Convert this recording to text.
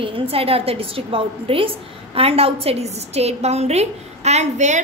Inside are the district boundaries and outside is the state boundary, and where